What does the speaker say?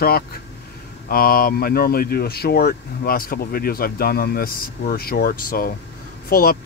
Truck. I normally do a short. The last couple of videos I've done on this were short, so full up.